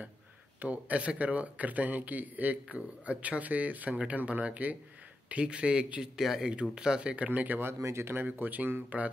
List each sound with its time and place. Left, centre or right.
0.6 s speech: right
7.2 s speech: right
7.8 s speech: right
8.1 s speech: right